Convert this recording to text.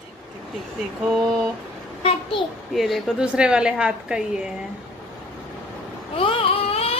देखो ये देखो दूसरे वाले हाथ का ये है।